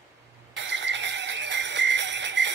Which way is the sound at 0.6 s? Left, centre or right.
Right.